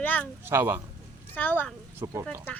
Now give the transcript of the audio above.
Walang sawang sawang suporta. Suporta.